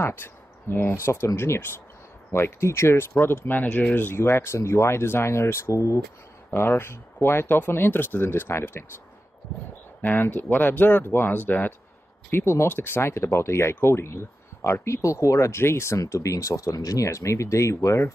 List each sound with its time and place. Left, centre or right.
0.0 s speech: left
10.0 s speech: left